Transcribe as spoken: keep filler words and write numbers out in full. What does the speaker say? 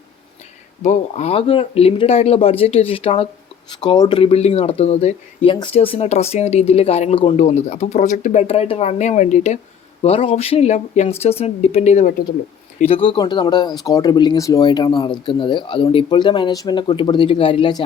അപ്പോൾ ആകെ ലിമിറ്റഡ് ആയിട്ടുള്ള ബഡ്ജറ്റ് വെച്ചിട്ടാണ് സ്ക്വാഡ് റീബിൽഡിങ് നടത്തുന്നത്, യങ്സ്റ്റേഴ്സിനെ ട്രസ്റ്റ് ചെയ്യുന്ന രീതിയിൽ കാര്യങ്ങൾ കൊണ്ടുപോകുന്നത്. അപ്പോൾ പ്രൊജക്റ്റ് ബെറ്ററായിട്ട് റൺ ചെയ്യാൻ വേണ്ടിയിട്ട് വേറെ ഓപ്ഷൻ ഇല്ല, യങ്സ്റ്റേഴ്സിനെ ഡിപ്പെൻഡ് ചെയ്തേ പറ്റത്തുള്ളൂ. ഇതൊക്കെ കൊണ്ട് നമ്മുടെ squad rebuilding slow ആയിട്ടാണ് നടക്കുന്നത്. അതുകൊണ്ട് ഇപ്പോഴത്തെ മാനേജ്മെൻറ്റിനെ കുറ്റപ്പെടുത്തിയിട്ടും കാര്യമില്ല.